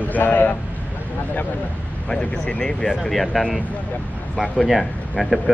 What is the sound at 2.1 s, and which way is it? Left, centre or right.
Speech, left.